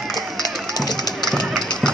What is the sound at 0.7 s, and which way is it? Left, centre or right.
Music, left.